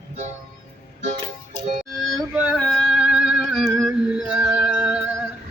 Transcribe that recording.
Böyle.